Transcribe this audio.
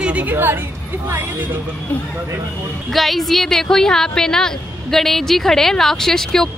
Guys ये देखो यहाँ पे ना गणेश जी खड़े हैं राक्षस के ऊपर।